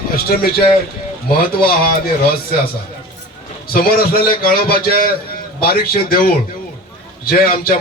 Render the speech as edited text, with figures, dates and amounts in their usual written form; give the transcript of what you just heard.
अष्टमीचे महत्व आहा आनी रहस्य आसा. समोर असलेले काळोबाचे बारीकशे देवूळ जे आमच्या.